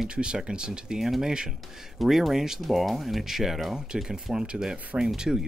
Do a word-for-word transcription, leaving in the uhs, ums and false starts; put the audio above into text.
two seconds into the animation. Rearrange the ball and its shadow to conform to that frame two.